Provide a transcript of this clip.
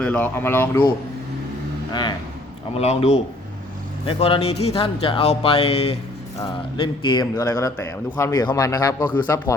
เลยลองเอามาลองดู เอามาลองดู ในกรณีที่ท่านจะเอาไป เล่นเกมหรืออะไรก็แล้วแต่มาดูความละเอียดของมันนะครับ ก็คือ support.